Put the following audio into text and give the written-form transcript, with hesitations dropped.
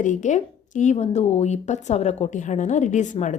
ಈ ಒಂದು 20,000 ಕೋಟಿ ಹಣನ ರಿಲೀಸ್ ಮಾಡುತ್ತೆ.